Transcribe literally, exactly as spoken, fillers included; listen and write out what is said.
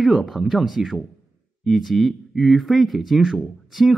热膨胀系数，以及与非铁金属亲。